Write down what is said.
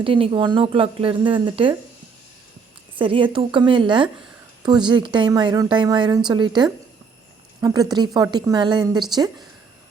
இன்றைக்கி 1 ஓ கிளாக்லேருந்து வந்துட்டு சரியாக தூக்கமே இல்லை. பூஜைக்கு டைம் ஆயிரும் டைம் ஆயிரும்னு சொல்லிட்டு அப்புறம் 3:40க்கு மேலே எழுந்திரிச்சு.